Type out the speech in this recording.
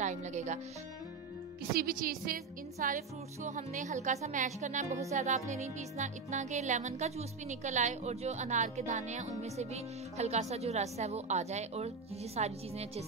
Time लगेगा। किसी भी चीज़ से इन सारे फ्रूट्स को हमने हल्का सा मैश करना है, बहुत ज़्यादा आपने नहीं पीसना, इतना कि लेमन का जूस भी निकल आए और जो अनार के दाने हैं उनमें से भी हल्का सा जो रस है वो आ जाए और ये सारी चीज़ें अच्छे।